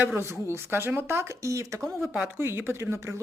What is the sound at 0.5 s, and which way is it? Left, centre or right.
Speech, right.